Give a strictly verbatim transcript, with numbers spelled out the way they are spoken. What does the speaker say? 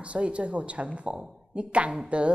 所以最后成佛。你感得。